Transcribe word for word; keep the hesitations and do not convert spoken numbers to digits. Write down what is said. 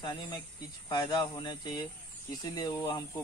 किसानी में कुछ फायदा होना चाहिए, इसीलिए वो हमको।